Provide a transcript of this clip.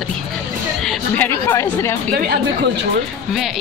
Very forestry ang Very agriculture. Very,